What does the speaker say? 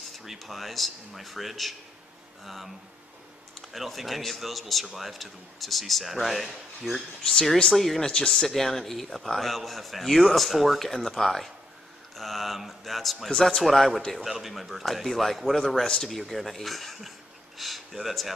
Three pies in my fridge. I don't think any of those will survive to see Saturday. Right. You're seriously, you're gonna just sit down and eat a pie? Well, we'll have family and You, a stuff. fork, and the pie. That's my Because that's what I would do. That'll be my birthday. I'd be like, what are the rest of you gonna eat? Yeah, that's happening.